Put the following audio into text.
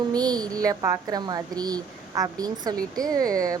இல்லை பார்க்குற மாதிரி அப்படின்னு சொல்லிட்டு.